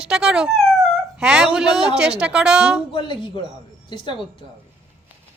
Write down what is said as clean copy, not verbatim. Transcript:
চেষ্টা করো। হ্যাঁ ভুলু, চেষ্টা করো। করলে কি করে হবে, চেষ্টা করতে হবে।